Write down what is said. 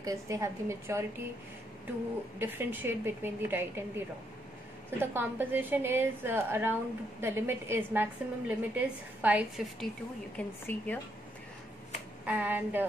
Because they have the maturity to differentiate between the right and the wrong. So the composition is around, the limit is, maximum limit is 552, you can see here, and